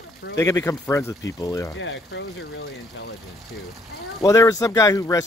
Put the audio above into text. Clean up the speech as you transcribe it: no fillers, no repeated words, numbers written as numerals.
They can become friends with people, yeah. Yeah, crows are really intelligent too. Well, there was some guy who rescued.